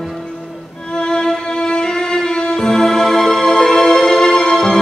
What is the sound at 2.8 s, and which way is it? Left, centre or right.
Music, centre.